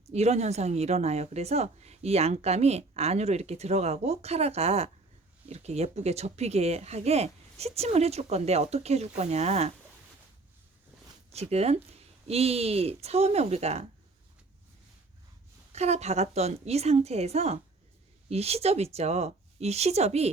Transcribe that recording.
이런 현상이 일어나요. 그래서 이 안감이 안으로 이렇게 들어가고 카라가 이렇게 예쁘게 접히게 하게 시침을 해줄 건데 어떻게 해줄 거냐. 지금 이 처음에 우리가 카라 박았던 이 상태에서 이 시접 있죠. 이 시접이